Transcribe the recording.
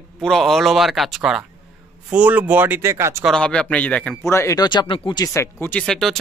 পুরো all over কাজ করা, ফুল বডিতে কাজ করা হবে। আপনি এই যে দেখেন পুরো, এটা হচ্ছে আপনার কুচি সাইড, কুচি সাইডটা হচ্ছে।